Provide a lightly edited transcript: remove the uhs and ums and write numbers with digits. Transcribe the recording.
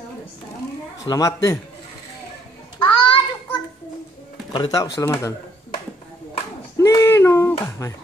Selamat ni. Dukut. Kereta selamatan. Nino. Mai.